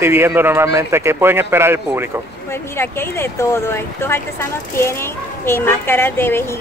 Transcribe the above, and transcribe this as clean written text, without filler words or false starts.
Viendo normalmente, ¿qué pueden esperar el público? Pues mira, aquí hay de todo. Estos artesanos tienen máscaras de vejiga.